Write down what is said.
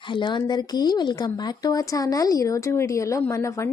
Hello అందరికీ, welcome back to our channel. ఈరోజు వీడియోలో మన